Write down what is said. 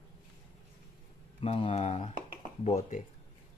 Mga bote.